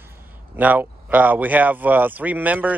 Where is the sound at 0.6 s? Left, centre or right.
Centre.